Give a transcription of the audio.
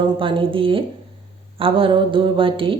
পানি দিয়ে আবারও 2 বাটি।